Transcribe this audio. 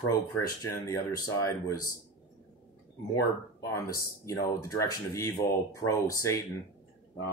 pro-Christian. The other side was more on this, the direction of evil, pro-Satan.